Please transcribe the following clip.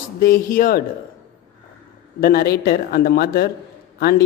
They heard the narrator and the mother and